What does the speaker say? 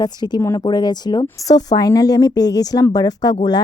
স্মৃতি মনে পড়ে গেছিলো। সো ফাইনালি আমি পেয়ে গেছিলাম বরফ কা গোলা।